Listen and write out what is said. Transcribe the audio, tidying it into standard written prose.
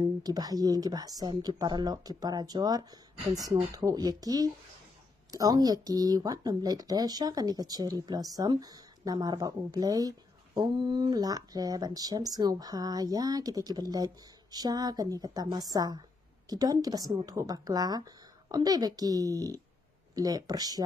Ki bahaïing, ki bahasem, ki paralok, ki parajor, pynsngewthuh ïa ki, ong ïa ki wat nym leit re sha kane ka cherry blossom, namar ba U Blei um lah re ban shem sngewbha ïa kita kiba leit sha kane ka tamasa. Ki don kiba sngewthuh bakla, ym dei ba ki leh pyrshah.